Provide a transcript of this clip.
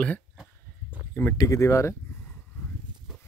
है, ये मिट्टी की दीवार है।